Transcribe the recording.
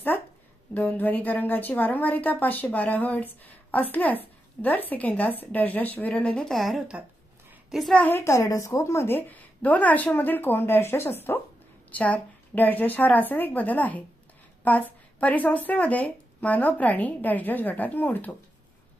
असतात. 2. ध्वनी तरंगाची वारंवारिता 512 हर्ट्ज असल्यास दर सेकंदास डॅश डॅश विरलने तयार होतात. तिसरा आहे, कॅलेडोस्कोपमध्ये दोन आरशामधील कोन डॅश डॅश असतो. 4. डॅश डॅश हा रासायनिक बदल आहे. 5. परिसंस्थेमध्ये मानव प्राणी डॅश डॅश गटात मोडतो.